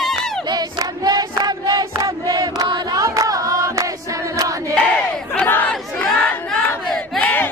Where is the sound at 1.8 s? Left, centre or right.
Right.